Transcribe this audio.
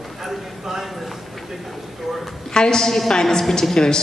How did you find this particular story? How did she find this particular story?